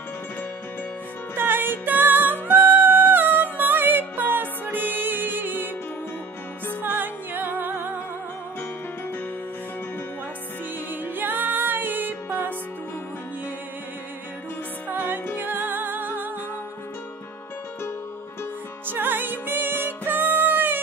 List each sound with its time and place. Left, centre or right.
1.3 s music: right
7.0 s music: right
10.9 s music: right
14.9 s music: right
18.9 s music: right